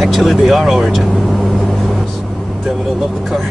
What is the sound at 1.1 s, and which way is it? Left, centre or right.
Vehicle, left.